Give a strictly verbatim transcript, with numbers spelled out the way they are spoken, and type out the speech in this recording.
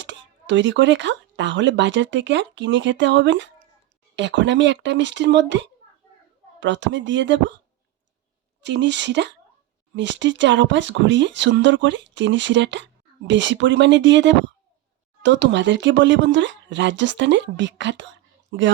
তৈরি করে খাও, তাহলে বাজার থেকে আর কিনে খেতে হবে না। এখন আমি একটা মিষ্টির মধ্যে প্রথমে দিয়ে দেব চিনির শিরা। মিষ্টির চারপাশ ঘুরিয়ে সুন্দর করে চিনি শিরাটা বেশি পরিমাণে দিয়ে দেব। তো তোমাদেরকে বলি বন্ধুরা, রাজস্থানের বিখ্যাত।